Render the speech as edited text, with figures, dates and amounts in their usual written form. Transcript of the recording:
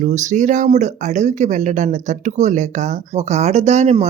శ్రీరాముడు అడవికి వెళ్ళడాన్ని తట్టుకోలేక ఒక ఆడదాని.